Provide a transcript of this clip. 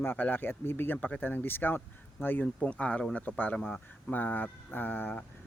Mga kalaki, at bibigyan pa kita ng discount ngayon pong araw na to para.